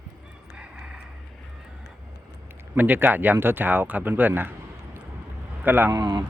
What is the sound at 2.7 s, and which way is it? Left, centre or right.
Speech, right.